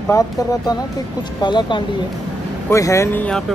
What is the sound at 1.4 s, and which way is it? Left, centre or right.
Speech, centre.